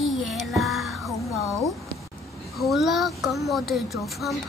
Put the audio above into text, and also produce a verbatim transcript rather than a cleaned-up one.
嘢啦，好冇？好啦，咁我哋做返。